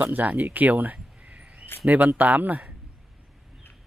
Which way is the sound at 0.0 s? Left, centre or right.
Right.